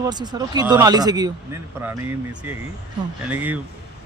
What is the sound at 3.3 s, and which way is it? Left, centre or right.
Speech, centre.